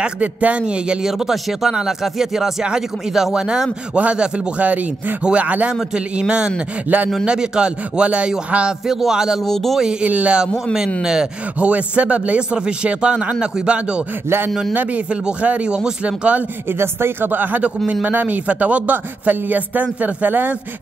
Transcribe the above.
العقدة الثانية يلي يربطها الشيطان على قافية رأس أحدكم إذا هو نام، وهذا في البخاري، هو علامة الإيمان، لأن النبي قال ولا يحافظ على الوضوء إلا مؤمن. هو السبب ليصرف الشيطان عنك ويبعده، لأن النبي في البخاري ومسلم قال إذا استيقظ أحدكم من منامه فتوضأ فليستنثر ثلاث.